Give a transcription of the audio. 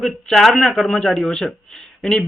4ના કર્મચારીઓ છે એની.